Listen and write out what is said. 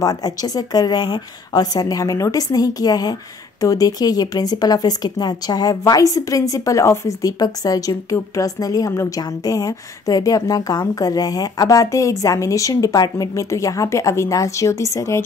बहुत अच्छे से कर रहे हैं और सर ने हमें नोटिस नहीं किया है। तो देखिए ये प्रिंसिपल ऑफिस कितना अच्छा है। Vice principal office Deepak sir, जिनको पर्सनली हम लोग जानते हैं, तो ये भी अपना काम कर रहे हैं। अब आते हैं एग्जामिनेशन डिपार्टमेंट में, तो यहाँ पे अविनाश ज्योति सर है।